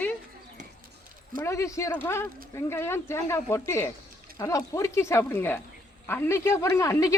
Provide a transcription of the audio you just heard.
மிளகு, சீரகம், வெங்காயம், தேங்காய் போட்டு நல்லா பொரிச்சு சாப்பிடுங்க. அன்னைக்கே பாருங்க, அன்னைக்கே.